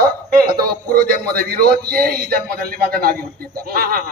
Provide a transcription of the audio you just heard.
ಅಥವಾ ಪೂರ್ವ ಜನ್ಮದ ವಿರೋಧಿಯೇ ಈ ಜನ್ಮದಲ್ಲಿ ಮಗನಾಗಿ ಹುಟ್ಟಿದ್ದ.